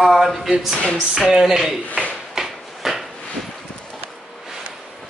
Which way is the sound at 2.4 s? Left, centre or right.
Centre.